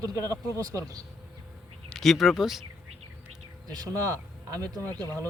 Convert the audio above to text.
নতুন করে একটা প্রপোজ করবো। কি প্রপোজ? যে শোনা, আমি তোমাকে ভালো।